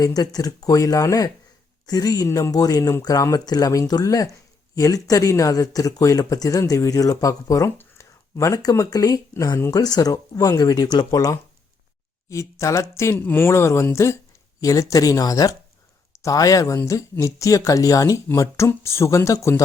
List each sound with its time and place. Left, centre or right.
0.0 s speech: left
1.9 s speech: left
3.4 s speech: left
3.7 s speech: left
7.8 s a sound: left
8.7 s speech: left
12.3 s speech: left
13.1 s speech: left
14.6 s speech: left
18.3 s speech: left